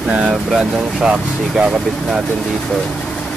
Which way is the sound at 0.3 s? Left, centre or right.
Centre.